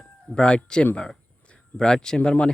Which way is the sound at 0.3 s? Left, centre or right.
Centre.